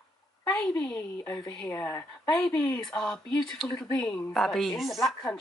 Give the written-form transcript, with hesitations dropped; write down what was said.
Baby over here. Babies are beautiful little beings. Babbies. But in the Black Country.